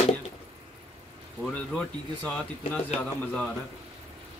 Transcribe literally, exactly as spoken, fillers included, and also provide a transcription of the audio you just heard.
है और रोटी के साथ इतना ज़्यादा मज़ा आ रहा है।